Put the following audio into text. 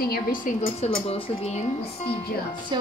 Every single syllable, Sabine. Steve Jobs.